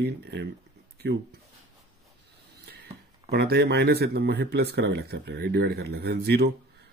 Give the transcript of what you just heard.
M cube. पण आता हे minus आहेत ना, मग हे प्लस करावे लागतं आपल्याला, हे डिवाइड करायला लागतं. झिरो.